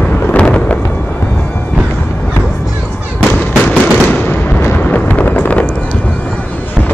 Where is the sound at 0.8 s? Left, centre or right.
Left.